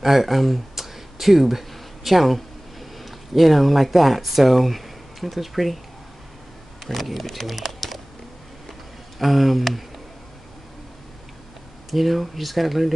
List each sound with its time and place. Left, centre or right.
0.0 s speech: centre
6.9 s speech: centre
9.2 s speech: centre
11.9 s speech: centre